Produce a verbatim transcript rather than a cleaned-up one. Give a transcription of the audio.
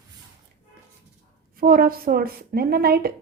Four of Swords. నిన్న night.